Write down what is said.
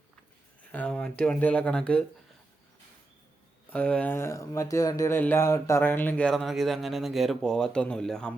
മറ്റ് വണ്ടികളെ കണക്ക് മറ്റ് വണ്ടികളെല്ലാ ടെറൈനിലും കയറുന്ന കണക്ക് ഇത് അങ്ങനെയൊന്നും കയറി പോകത്തൊന്നുമില്ല.